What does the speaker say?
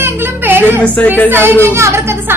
പേര് മിസ്സായി കഴിഞ്ഞാൽ അവർക്കത്.